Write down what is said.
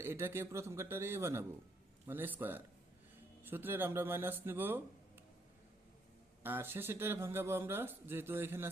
এটাকে প্রথম কাটারে এ বানাবো, মানে স্কোয়ার। সূত্রের আমরা মাইনাস নিব আর শেষেরটারে ভাঙাবো আমরা, যেহেতু এখানে।